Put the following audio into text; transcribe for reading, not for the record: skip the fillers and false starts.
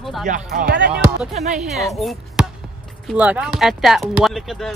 Hold on. You got to do. Look at my hands. Oh, oops. Look at that one. Look at that.